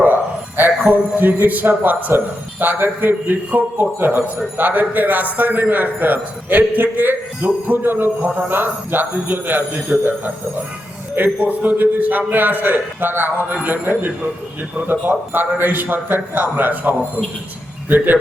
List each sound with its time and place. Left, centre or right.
0.0 s a man's voice: right